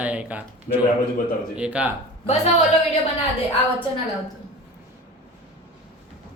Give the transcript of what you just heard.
એક આ. લે ભાઈ, આ બાજુ બતાવજે. એક આ. બસ આ ઓલો વિડીયો બના દે, આ વચ્ચે ના લાવતો.